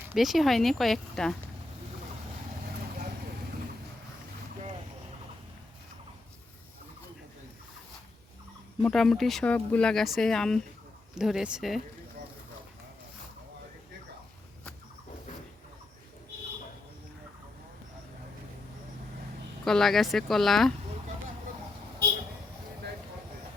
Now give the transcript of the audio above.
বেশি হয়নি, কয়েকটা। মোটামুটি সবগুলা গাছে আম ধরেছে। কলা গাছে কলা।